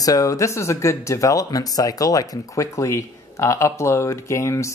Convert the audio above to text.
So this is a good development cycle. I can quickly upload games.